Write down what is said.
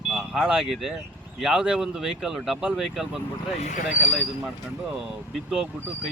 ಹಾಳಾಗಿದೆ. ಯಾವುದೇ ಒಂದು vehicle, double vehicle ಬಂದ್ಬಿಟ್ರೆ ಈ ಕಡೆಗೆಲ್ಲ ಇದನ್ನು ಮಾಡ್ಕೊಂಡು ಬಿದ್ದೋಗ್ಬಿಟ್ಟು ಕೈ.